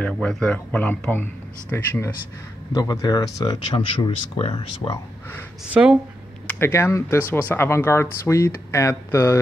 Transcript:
Where the Hua Lamphong station is. And over there is the Chamchuri Square as well. So again, this was the Avant-Garde Suite at the